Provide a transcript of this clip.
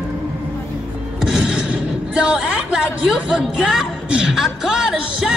Don't act like you forgot. I caught a shot.